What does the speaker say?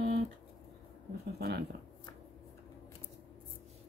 Wieder von vorne anfangen.